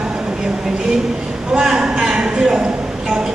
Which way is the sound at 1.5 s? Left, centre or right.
Centre.